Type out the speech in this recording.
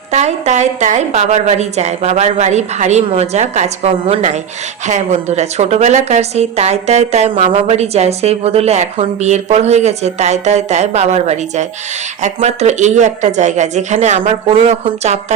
তাই তাই তাই বাবার বাড়ি যায়, বাবার বাড়ি ভারী মজা, কাজকর্ম নাই। হ্যাঁ বন্ধুরা, ছোটবেলাকার সেই তাই তাই তাই মামা বাড়ি যায়, সেই বদলে এখন বিয়ের পর হয়ে গেছে তাই তাই তাই বাবার বাড়ি যায়। একমাত্র এই একটা জায়গা যেখানে আমার কোনো রকম চাপ।